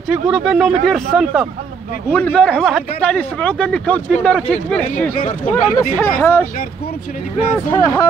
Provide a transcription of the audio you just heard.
تيقولوا بأنهم يدير الصمته، والبارح واحد قطع لي سبعة وقال لك اودي لا راه تيكبر الحشيش، وراه ما صحيحاش، ما صحيحاش.